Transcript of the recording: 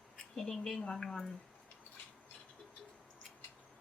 ให้เด้งๆงอนๆ